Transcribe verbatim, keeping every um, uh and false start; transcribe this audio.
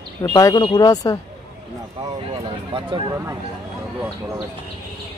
পায়ে কোনো খুঁড়া আছে? না, পাও লোহা লাগানো, বাচ্চা ঘোড়া না, লোহা লাগাইছে।